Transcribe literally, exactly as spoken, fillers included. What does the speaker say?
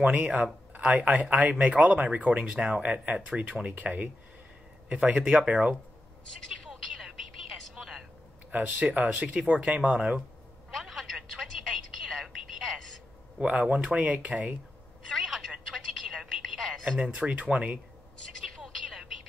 Uh, I, I, I make all of my recordings now at, at three twenty K. If I hit the up arrow, sixty-four kilo B P S mono. Uh, uh, sixty-four K mono. one hundred twenty-eight kilo B P S. Uh, one twenty-eight K. three hundred twenty kilo B P S. And then three twenty. sixty-four kilo B